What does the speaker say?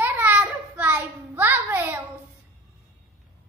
There are five vowels.